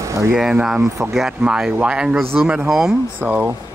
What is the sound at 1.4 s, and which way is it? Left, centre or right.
Speech, centre.